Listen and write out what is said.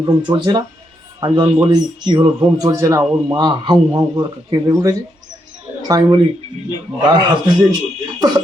দম চলছে না। আমি যখন বলি কি হলো দম চলছে না, ওর মা how how করে কেঁদে উঠেছে। তা আমি বলি গায়ে হাত দিয়ে।